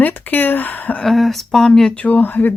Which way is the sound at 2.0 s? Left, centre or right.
Left.